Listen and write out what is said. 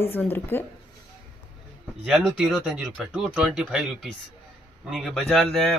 வந்திருக்கு. 225 ரூபாய், 225 ருபீஸ். நீங்கள் பஜாரில்.